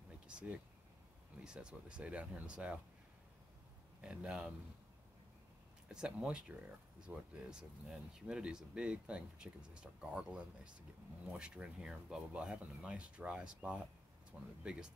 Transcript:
Make you sick. At least that's what they say down here in the South. And it's that moisture air is what it is. And humidity is a big thing for chickens. They start gargling. They start getting moisture in here and blah, blah, blah. Having a nice dry spot, it's one of the biggest